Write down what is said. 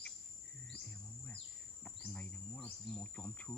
អែមកដាក់ចំណីហ្នឹងមកមកចំឈើ។